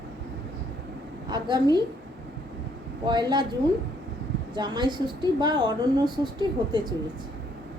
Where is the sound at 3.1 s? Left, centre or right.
Centre.